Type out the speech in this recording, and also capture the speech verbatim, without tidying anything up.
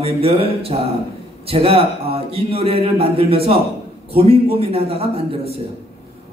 형님들, 자, 제가 이 노래를 만들면서 고민 고민하다가 만들었어요.